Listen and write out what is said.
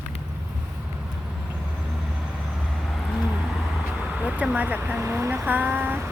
รถจะมาจากทางนู้นนะคะ